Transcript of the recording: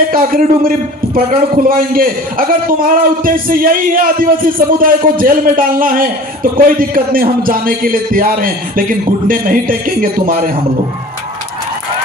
काकरी डूंगरी प्रकरण खुलवाएंगे। अगर तुम्हारा उद्देश्य यही है आदिवासी समुदाय को जेल में डालना है तो कोई दिक्कत नहीं, हम जाने के लिए तैयार हैं, लेकिन घुटने नहीं टेकेंगे तुम्हारे हम लोग।